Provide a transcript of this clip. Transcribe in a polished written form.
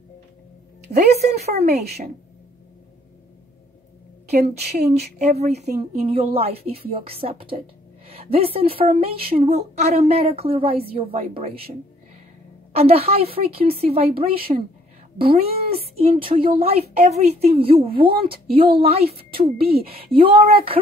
This information can change everything in your life if you accept it. This information will automatically raise your vibration. And the high frequency vibration brings into your life everything you want your life to be. You are a